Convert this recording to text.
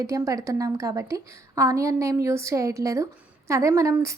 పెడుతున్నాం కాబట్టి ఆనియన్ ఏం యూస్ చేయట్లేదు. అదే మనం.